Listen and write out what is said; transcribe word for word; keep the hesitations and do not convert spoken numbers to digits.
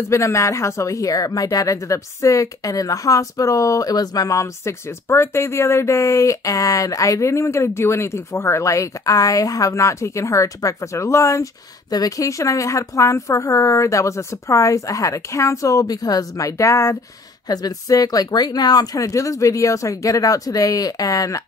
It's been a madhouse over here. My dad ended up sick and in the hospital. It was my mom's sixtieth birthday the other day, and I didn't even get to do anything for her. Like, I have not taken her to breakfast or lunch. The vacation I had planned for her, that was a surprise. I had to cancel because my dad has been sick. Like, right now, I'm trying to do this video so I can get it out today, and